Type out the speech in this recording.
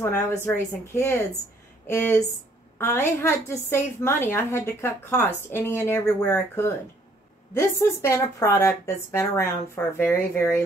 When I was raising kids, is I had to save money. I had to cut costs any and everywhere I could. This has been a product that's been around for a very, very